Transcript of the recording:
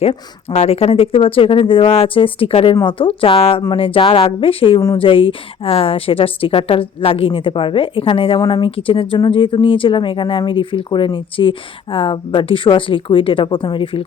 আর এখানে দেখতে পাচ্ছ এখানে দেওয়া আছে স্টিকারের মতো, যা মানে যা রাখবে সেই অনুযায়ী সেটার স্টিকারটা লাগিয়ে নিতে পারবে। এখানে যেমন আমি কিচেনের জন্য যেহেতু নিয়েছিলাম, এখানে আমি রিফিল করে নিচ্ছি বা ডিশওয়াশ লিকুইড, এটা প্রথমে রিফিল।